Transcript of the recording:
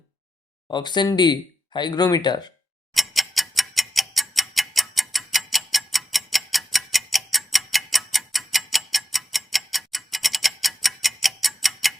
Option D, hygrometer.